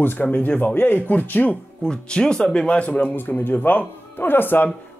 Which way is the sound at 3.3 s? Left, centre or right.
Left.